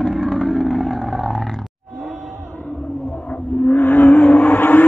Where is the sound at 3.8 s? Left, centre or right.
Left.